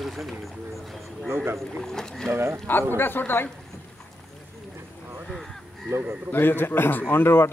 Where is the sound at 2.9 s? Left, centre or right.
Left.